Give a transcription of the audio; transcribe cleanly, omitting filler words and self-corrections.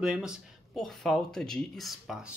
Problemas por falta de espaço.